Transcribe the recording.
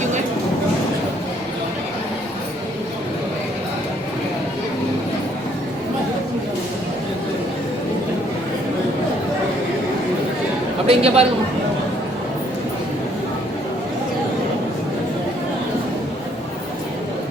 அப்படியே இங்கே பாருங்கம்மா.